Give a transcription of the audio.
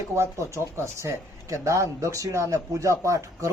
એક વાત તો ચોક્કસ છે કે દાન, દક્ષિણા અને પૂજા પાઠ કરો.